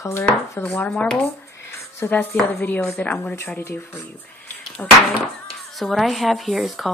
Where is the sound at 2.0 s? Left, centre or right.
Left.